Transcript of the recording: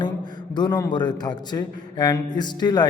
2 নম্বরে থাকছে and still I.